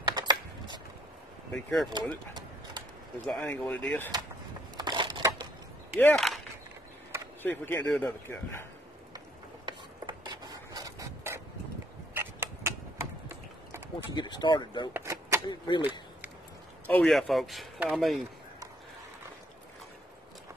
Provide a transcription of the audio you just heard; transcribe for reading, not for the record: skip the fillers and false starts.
Be careful with it, because the angle it is. Yeah. See if we can't do another cut. Once you get it started, though, it really. Oh yeah, folks. I mean,